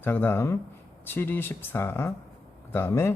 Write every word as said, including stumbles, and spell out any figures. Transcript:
자, 그 다음 칠, 이, 십사. 그 다음에.